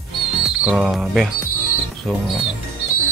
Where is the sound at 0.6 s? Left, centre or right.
Centre.